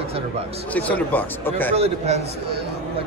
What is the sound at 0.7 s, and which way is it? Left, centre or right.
A man's voice, centre.